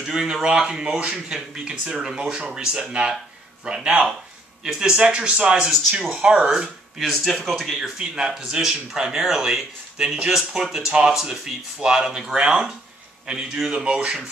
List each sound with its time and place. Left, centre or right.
0.0 s speech: centre
7.0 s speech: centre
8.0 s speech: centre